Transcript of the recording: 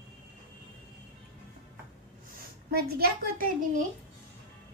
ಮಜ್ಜಿಗೆ ಹಾಕೋತಾ ಇದ್ದೀನಿ.